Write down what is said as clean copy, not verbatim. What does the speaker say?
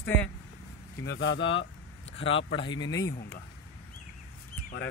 हैं कि मैं ज़्यादा ख़राब पढ़ाई में नहीं होऊंगा। और।